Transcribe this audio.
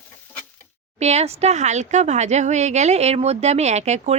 পেঁয়াজটা হালকা ভাজা হয়ে গেলে এর মধ্যে আমি এক এক করে